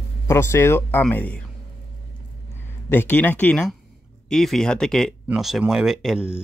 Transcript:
Procedo a medir de esquina a esquina y fíjate que no se mueve